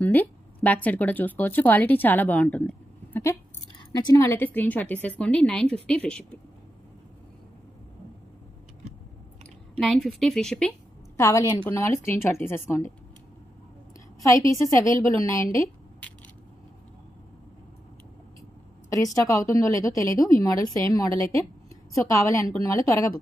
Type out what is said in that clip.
ఉంది. Back side కూడా చూసుకోవచ్చు, క్వాలిటీ చాలా బాగుంటుంది. ఓకే, నచ్చిన వాళ్ళైతే స్క్రీన్ షాట్ తీసేసుకోండి. 950 free shipping, 950 free shipping. కావాలి అనుకున్న వాళ్ళు స్క్రీన్ షాట్ తీసేసుకోండి. 5 పీసెస్ అవైలబుల్ ఉన్నాయండి. రీస్టాక్ అవుతుందో లేదో తెలీదు ఈ model, same model అయితే. సో కావాలి అనుకున్న వాళ్ళు త్వరగా బుక్.